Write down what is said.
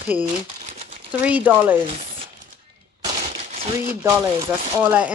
pay $3. $3. That's all I